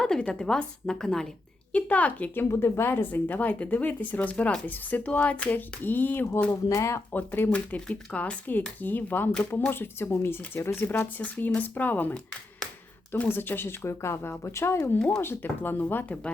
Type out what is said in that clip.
Рада вітати вас на каналі. І так, яким буде березень, давайте дивитись, розбиратись в ситуаціях і головне, отримуйте підказки, які вам допоможуть в цьому місяці розібратися своїми справами. Тому за чашечкою кави або чаю можете планувати березень.